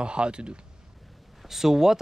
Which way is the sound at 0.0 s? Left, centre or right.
Right.